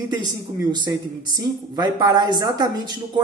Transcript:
35.125 vai parar exatamente no